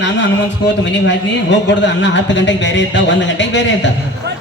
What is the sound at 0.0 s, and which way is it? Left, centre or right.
A man's voice, left.